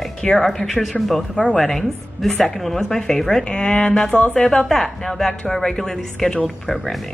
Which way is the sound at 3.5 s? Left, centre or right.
Left.